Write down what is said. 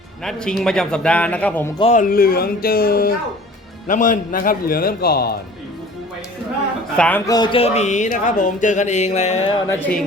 นัดชิงประจำสัปดาห์นะครับผมก็เหลืองเจอ น้ำเงินนะครับ เหลืองเริ่มก่อน สามเกลเจอหมีนะครับผมเจอกันเองแล้วนัดชิง